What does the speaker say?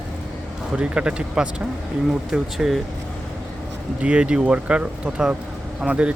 ঘড়ির কাঁটা ঠিক 5টা। এই মুহূর্তে হচ্ছে DID worker তথা আমাদের।